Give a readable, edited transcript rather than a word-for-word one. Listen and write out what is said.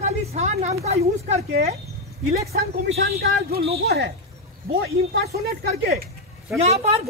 अली शाह नाम का यूज करके इलेक्शन कमीशन का जो लोगो है वो इम्पर्सोनेट करके यहाँ पर।